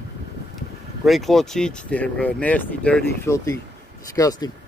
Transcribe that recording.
Gray cloth seats, they're nasty, dirty, filthy, disgusting.